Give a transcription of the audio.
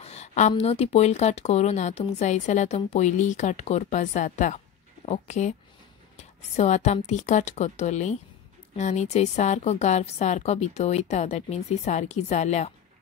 आम न्हू ती पयलीं कट करूं ना, तुमकां जाय जाल्यार तुमी पयलीं कट करपा जाता. ओके, सो आतां आमी ती कट करतली आनी चोय सारको गार्फ सारको भितर वयता, that means ती सारकी जाल्या.